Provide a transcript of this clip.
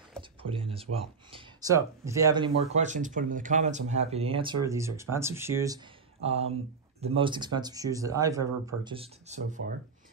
To put in as well. So if you have any more questions, put them in the comments. I'm happy to answer. These are expensive shoes. The most expensive shoes that I've ever purchased so far.